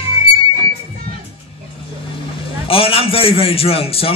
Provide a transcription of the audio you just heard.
Oh, and I'm very, very drunk, so I'm